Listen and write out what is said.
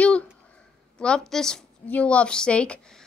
You love this, you love steak.